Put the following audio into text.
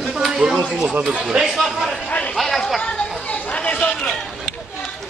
Vă rugăm frumos, aveți voie. Hai la spate! Haideți, domnilor!